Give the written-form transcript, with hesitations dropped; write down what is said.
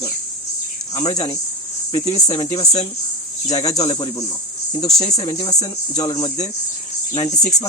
আমরা জানি পৃথিবীর 70% জায়গা জলে পরিপূর্ণ, কিন্তু সেই 70% জলের মধ্যে 96।